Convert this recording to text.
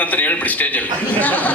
ಅಂತ ಹೇಳ್ಬಿಡಿ ಸ್ಟೇಜಲ್ಲಿ.